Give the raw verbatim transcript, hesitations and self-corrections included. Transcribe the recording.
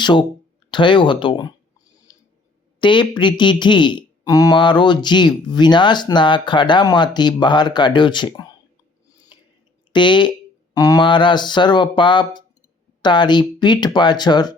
શોક થયો હતો. તે પ્રીતિથી મારો જીવ વિનાશના ખાડામાંથી બહાર કાઢ્યો છે. તે મારા સર્વ પાપ તારી પીઠ પાછળ.